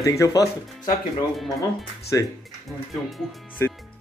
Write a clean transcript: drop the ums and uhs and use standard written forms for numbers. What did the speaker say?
Tem que ter o fósforo. Sabe quebrar ovo com uma mão? Sei. No teu cu. Sei.